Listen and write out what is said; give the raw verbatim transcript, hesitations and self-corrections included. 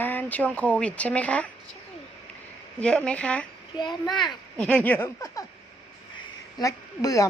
านช่วงโควิดใช่ไหมคะ ใช่ เยอะไหมคะ เยอะมาก เยอะมาก แล้วเบื่อ